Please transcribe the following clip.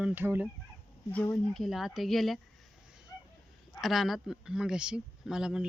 ठेवलं, जेवणही केलं. आता गेल्या रानात मगाशी मला म्हणलं.